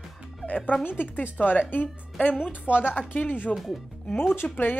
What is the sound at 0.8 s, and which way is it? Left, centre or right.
Speech, left.